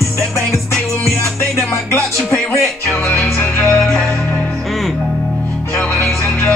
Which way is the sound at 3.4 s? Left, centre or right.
Left.